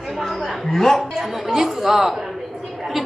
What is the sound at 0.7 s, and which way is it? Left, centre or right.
Speech, centre.